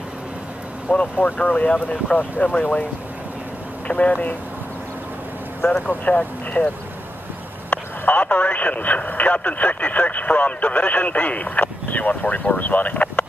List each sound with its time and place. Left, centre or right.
1.1 s speech: left
5.9 s speech: left
7.7 s speech: left